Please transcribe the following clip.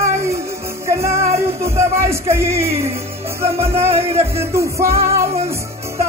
Canário, tu te vais cair, da maneira que tu falas,